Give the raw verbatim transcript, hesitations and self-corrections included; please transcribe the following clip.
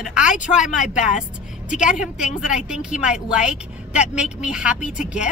I try my best to get him things that I think he might like that make me happy to give.